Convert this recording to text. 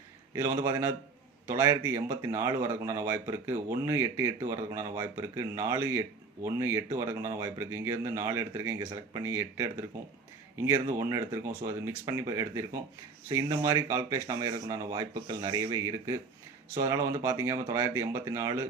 இதில் வந்து பார்த்தீங்கன்னா 984 வரதுக்குண்டான வாய்ப்பு இருக்குது, 188 வரதுக்குண்டான வாய்ப்பு இருக்குது, 4818 வரதுக்குண்டான வாய்ப்பு இருக்குது. இங்கேருந்து 4 எடுத்திருக்கேன், இங்கே செலக்ட் பண்ணி 8 எடுத்திருக்கோம், இங்கேருந்து 1 எடுத்திருக்கோம். ஸோ அது மிக்ஸ் பண்ணி எடுத்திருக்கோம். ஸோ இந்த மாதிரி கால்குலேஷன் அமைகிறதுக்குண்டான வாய்ப்புகள் நிறையவே இருக்குது. ஸோ அதனால் வந்து பார்த்தீங்க 984.